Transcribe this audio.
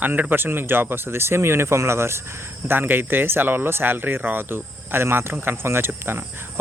100% మీకు జాబ్ వస్తుంది. Same uniform lovers, దానికైతే సెలవుల్లో శాలరీ రాదు, అది మాత్రం కన్ఫర్మ్గా చెప్తాను.